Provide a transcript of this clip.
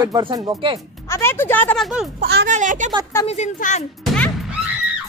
100% okay. अबे तू ज्यादा मत बोल, पागल है क्या, बदतमीज इंसान है?